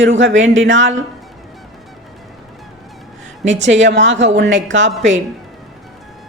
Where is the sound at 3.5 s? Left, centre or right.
Right.